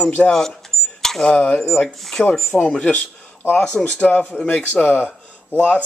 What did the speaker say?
Comes out like killer foam. It's just awesome stuff. It makes lots.